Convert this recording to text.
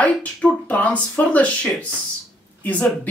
Right to transfer the shares is a